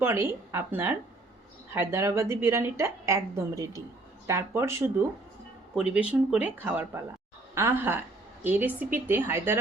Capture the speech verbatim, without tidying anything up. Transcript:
পরেই আপনার হায়দ্রাবাদি বিরিয়ানিটা একদম রেডি। তারপর শুধু পরিবেশন করে খাওয়ার পালা। আহা, এই রেসিপিতে হায়দ্রাবাদ।